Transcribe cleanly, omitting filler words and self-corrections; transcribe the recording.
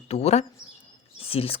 Культура сільського.